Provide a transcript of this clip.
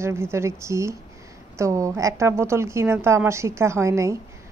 এটার ভিতরে কি। তো একটা বোতল কিনে তো আমার শিক্ষা হয় নাই।